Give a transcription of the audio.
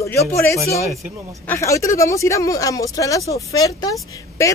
Yo por eso, ajá, ahorita les vamos a ir a mostrar las ofertas, pero